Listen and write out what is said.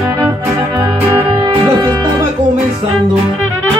La fiesta va comenzando.